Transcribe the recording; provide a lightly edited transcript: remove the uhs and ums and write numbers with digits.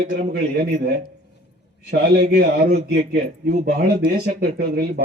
ಕಾರ್ಯಕ್ರಮಗಳು ಏನಿದೆ ಶಾಲೆಗೆ, ಆರೋಗ್ಯಕ್ಕೆ, ಇವು ಬಹಳ ದೇಶ ಕಟ್ಟೋದ್ರಲ್ಲಿ.